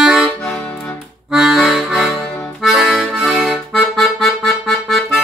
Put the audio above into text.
(no speech)